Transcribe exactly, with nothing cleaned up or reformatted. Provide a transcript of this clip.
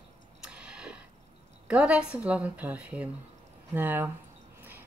Goddess of Love and Perfume. Now,